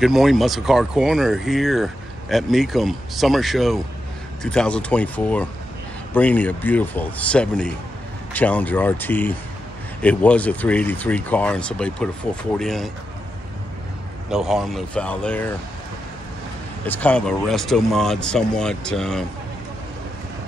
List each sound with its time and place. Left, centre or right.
0.0 s speech: centre
14.3 s speech: centre
16.8 s speech: centre